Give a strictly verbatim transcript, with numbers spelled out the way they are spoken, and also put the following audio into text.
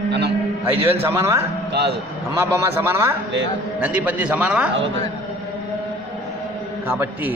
అన్నం. ఐదు వేలు సమానమా? కాదు. అమ్మ బొమ్మ సమానమా? లేదు. నంది పంది సమానమా? అవదు. కాబట్టి.